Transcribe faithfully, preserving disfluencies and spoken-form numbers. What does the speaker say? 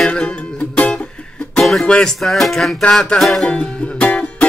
Come questa cantata.